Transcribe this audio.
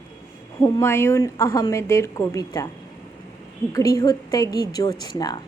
হুমায়ূন আহমেদের কবিতা গৃহত্যাগী জ্যোৎস্না।